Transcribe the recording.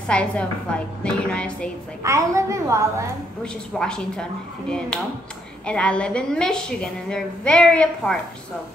Size of like the United States, like I live in Walla, which is Washington, if you didn't know. And I live in Michigan, and they're very apart. So.